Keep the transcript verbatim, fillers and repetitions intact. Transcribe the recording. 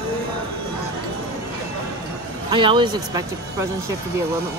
I always expected frozen shift to be a little bit more.